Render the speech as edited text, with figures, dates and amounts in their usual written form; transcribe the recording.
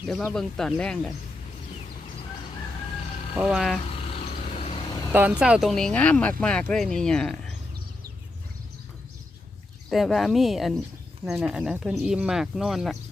เดี๋ยวมาเบิ่งตอนแลงกัน เพราะว่า ตอนเช้าตรงนี้งามมากๆเลยนี่หญ้า แต่ว่ามีอันนั่นน่ะอันนั้นเพิ่นอิ่มมากนอนละ